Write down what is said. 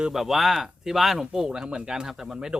คือแบบว่าที่บ้านผมปลูกนะครับเหมือนกันครับ แต่มันไม่ดก